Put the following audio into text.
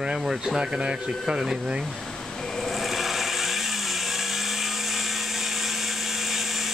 Where it's not going to actually cut anything.